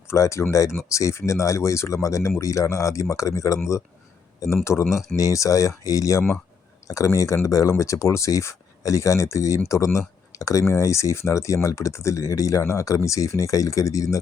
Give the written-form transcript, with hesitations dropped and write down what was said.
ഫ്ളാറ്റിലുണ്ടായിരുന്നു. സെയ്ഫിന്റെ 4 വയസ്സുള്ള മകന്റെ മുറിയിലാണ് ആദ്യം അക്രമി കടന്നത് എന്നും തുടർന്ന് നേഴ്സായ ഏലിയാമ്മ അക്രമിയെ കണ്ട് ബഹളം വെച്ചപ്പോൾ സെയ്ഫ് അലിഖാൻ എത്തുകയും തുടർന്ന് അക്രമിയുമായി സെയ്ഫ് നടത്തിയ മൽപ്പിടുത്തത്തിനിടയിലാണ് അക്രമി സെയ്ഫിനെ കയ്യിൽ കരുതിയിരുന്ന.